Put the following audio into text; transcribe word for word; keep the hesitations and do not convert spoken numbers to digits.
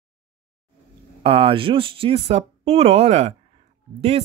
A justiça, por hora,